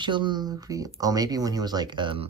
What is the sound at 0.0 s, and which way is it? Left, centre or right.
Speech, centre.